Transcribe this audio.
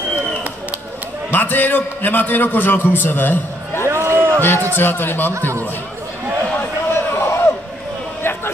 Máte někdo, nemáte někdo koželku u sebe? Víte, co já tady mám, ty vole.